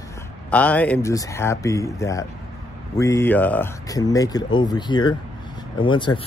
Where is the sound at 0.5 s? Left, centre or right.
Centre.